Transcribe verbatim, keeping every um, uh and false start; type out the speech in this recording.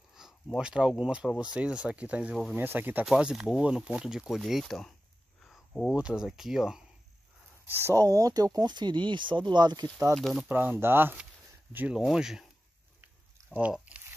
Vou mostrar algumas para vocês. Essa aqui tá em desenvolvimento, essa aqui tá quase boa no ponto de colheita, ó. Outras aqui, ó. Só ontem eu conferi, só do lado que tá dando para andar de longe, ó.